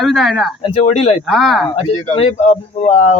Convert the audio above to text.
आहे ना. त्यांचे वडील आहेत. हा. अच्छा, म्हणजे.